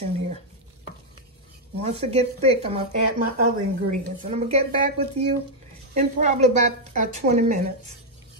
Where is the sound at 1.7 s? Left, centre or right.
Right.